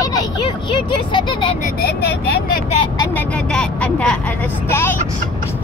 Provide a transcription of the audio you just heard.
You do something in the stage.